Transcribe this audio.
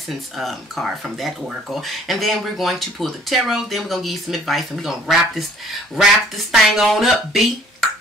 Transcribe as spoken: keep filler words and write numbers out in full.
Um, card from that oracle, and then we're going to pull the tarot. Then we're gonna give you some advice, and we're gonna wrap this wrap this thing on up, B.